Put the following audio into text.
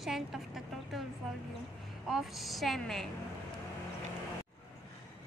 Of the total volume of cement.